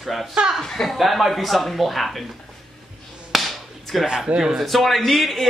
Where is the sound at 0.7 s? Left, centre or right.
Centre.